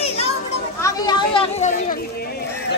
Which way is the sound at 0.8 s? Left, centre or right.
Centre.